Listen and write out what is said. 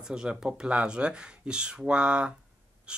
Spacerze po plaży i szła.